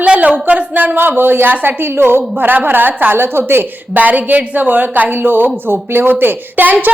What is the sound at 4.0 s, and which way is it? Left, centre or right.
A woman's voice, right.